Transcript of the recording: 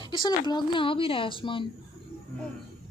ये सुनो, ब्लॉग में आ भी रहा है आसमान।